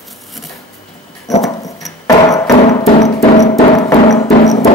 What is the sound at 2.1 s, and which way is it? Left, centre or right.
Music, centre.